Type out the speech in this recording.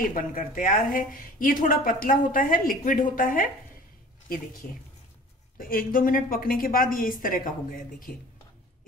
ये बनकर तैयार है। ये थोड़ा पतला होता है, लिक्विड होता है। ये देखिए, तो 1-2 मिनट पकने के बाद ये इस तरह का हो गया। देखिए।